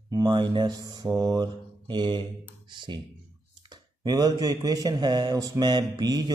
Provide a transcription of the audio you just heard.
Minus 4ac। Viewers, जो equation है उसमें b जो